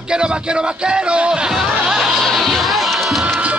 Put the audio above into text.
Vaquero, vaquero, vaquero.